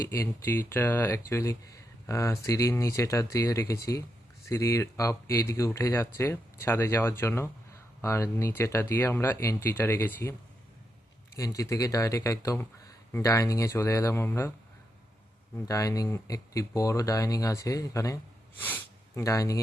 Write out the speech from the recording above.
এন্ট্রিটা actually সিঁড়ির নিচেটা দিয়ে রেখেছি। সিঁড়ির আপ এইদিকে উঠে যাচ্ছে ছাদে যাওয়ার জন্য, আর নিচেটা দিয়ে আমরা এন্ট্রিটা রেখেছি। এন্ট্রি থেকে ডাইরেক্ট একদম ডাইনিংয়ে চলে এলাম আমরা। ডাইনিং একটি বড় ডাইনিং আছে এখানে। ডাইনিংয়ে।